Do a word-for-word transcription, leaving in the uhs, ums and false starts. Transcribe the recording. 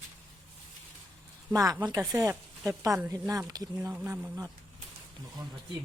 หมากมันก็แซ่บไปปั่นเฮ็ดน้ำกินพี่น้องน้ำมังนอด บางคนก็จิ้ม.